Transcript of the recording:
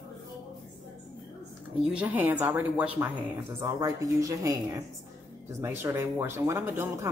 And use your hands. I already washed my hands. It's all right to use your hands. Just make sure they wash. And what I'm gonna do, I'm gonna kind